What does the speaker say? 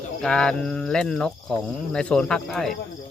การเล่นนกของในโซนภาคใต้